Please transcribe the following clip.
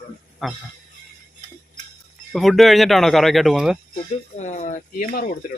ആ, ഫുഡ് കഴിഞ്ഞിട്ടാണോ കറവയ്ക്കായിട്ട് പോകുന്നത്? Food TMR കൊടുത്തിട്ടുണ്ട്.